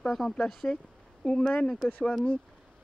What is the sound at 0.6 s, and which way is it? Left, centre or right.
Speech, left.